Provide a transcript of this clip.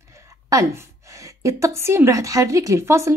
ألف. التقسيم راح تحرك لي الفاصل.